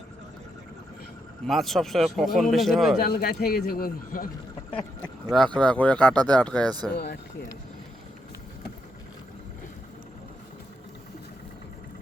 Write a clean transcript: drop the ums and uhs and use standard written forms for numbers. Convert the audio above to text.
মাছ সবসময় কখন বেশি হয়? জাল গাঁথে গেছে গো। রাখ রাখ, ওই কাটাতে আটকায় আছে। ও আটকে আছে।